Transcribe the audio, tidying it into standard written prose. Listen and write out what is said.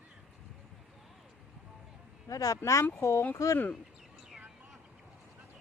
ระดับน้ำโขงขึ้น